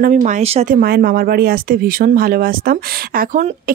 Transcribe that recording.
আমি মায়ের সাথে মায়ের মামার বাড়ি আসতে ভীষণ ভালোবাসতাম। এখন।